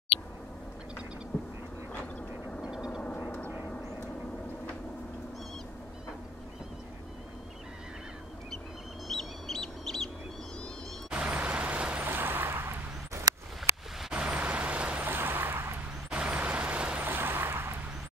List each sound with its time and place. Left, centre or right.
2.7 s vehicle: centre
9.0 s fowl: centre
11.1 s vehicle: right
12.1 s vehicle: right
14.1 s vehicle: right
15.0 s vehicle: right
16.2 s vehicle: right
17.0 s vehicle: right